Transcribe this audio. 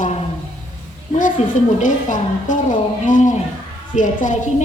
เมื่อสินสมุทรได้ฟังก็ร้องไห้ เสียใจที่แม่